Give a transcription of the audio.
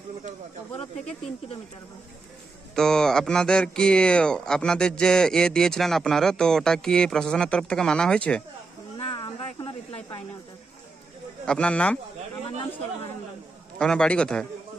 অবরোধ থেকে 3 কিলোমিটার হয়। তো আপনাদের কি, আপনাদের যে দিয়েছিলেন আপনারা, তো ওটা কি প্রশাসনের তরফ থেকে মানা হয়েছে? না, আমরা এখনো রিপ্লাই পাইনি ওটা। আপনার নাম? আমার নাম সলমা হেমব্রম। আপনার বাড়ি কোথায়?